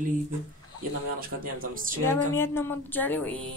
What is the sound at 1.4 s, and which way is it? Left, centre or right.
Speech, right.